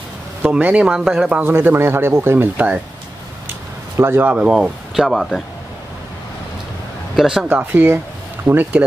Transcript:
तो मैं नहीं मानता 550 में इतने बढ़िया साड़ी आपको कहीं मिलता है, लाजवाब है, वाह क्या बात है। कलेक्शन काफ़ी है, यूनिक।